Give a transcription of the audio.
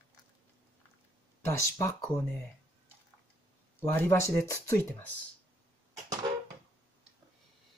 だしパックをね、割り箸でつっついてます。